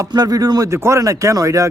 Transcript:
আপনার ভিডিওর মধ্যে করে না কেন? এটা?